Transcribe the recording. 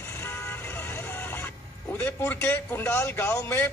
उदयपुर के कुंडाल गांव में।